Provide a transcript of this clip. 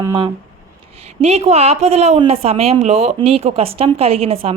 నీకు ఆపదలో ఉన్న సమయంలో, నీకు కష్టం కలిగిన సమయంలో.